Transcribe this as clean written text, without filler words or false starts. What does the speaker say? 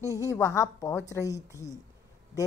ही वहां पहुंच रही थी।